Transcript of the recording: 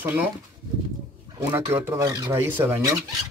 O no, una que otra raíz se dañó.